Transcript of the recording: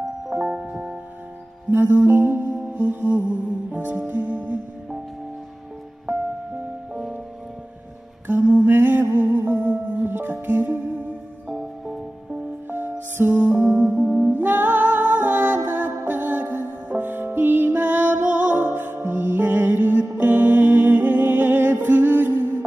窓に頬を寄せてカモメを追いかける。そんなあなたが今も見えるテーブル。